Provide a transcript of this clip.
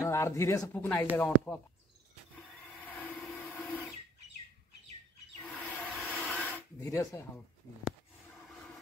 और धीरे से फूकना, ई जगह उठवा धीरे से। हाँ।